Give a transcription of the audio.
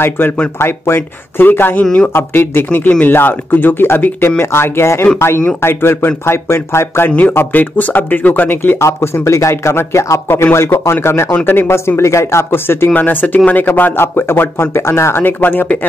12.5.3 का ही new update देखने के लिए मिल रहा है, जो कि अभी के टाइम में आ गया है MIUI 12.5.5 का न्यू अपडेट। उस अपडेट को करने के लिए आपको सिंपली गाइड करना क्या आपको अपने मोबाइल को ऑन करना है। ऑन करने के बाद सिंपली गाइड आपको सेटिंग मारना है। सेटिंग मारने के बाद आपको अबाउट फोन पे आना है। आने के बाद यहाँ पे।